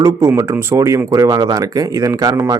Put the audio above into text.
கொழுப்பு மற்றும் சோடியம் குறைவாக தான் இருக்குது. இதன் காரணமாக